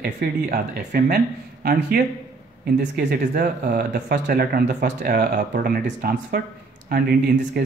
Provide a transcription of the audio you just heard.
FAD or the FMN, and here in this case it is the first electron, the first proton it is transferred, and in this case